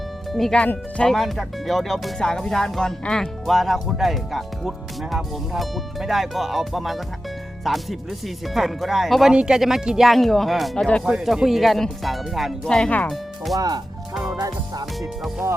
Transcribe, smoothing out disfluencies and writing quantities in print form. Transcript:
มีการใช้ ประมาณจากเดี๋ยวปรึกษากับพี่ธานก่อน อ่ะ ว่าถ้าขุดได้ก็ขุดนะครับผมถ้าขุดไม่ได้ก็เอาประมาณสัก30หรือ40เซนก็ได้ เพราะวันนี้แกจะมากรีดยางอยู่ เราจะคุยกัน ปรึกษากับพี่ธานอีกรอบ ใช่ค่ะ เพราะว่าถ้าเราได้สัก30เราก็